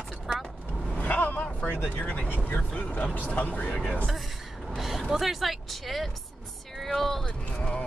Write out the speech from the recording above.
That's a problem. How am I afraid that you're going to eat your food? I'm just hungry, I guess. Well, there's like chips and cereal and... No.